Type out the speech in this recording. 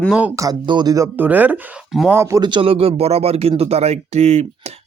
খাদ্য অধিদপ্তরের মহাপরিচালকের বরাবর কিন্তু তারা একটি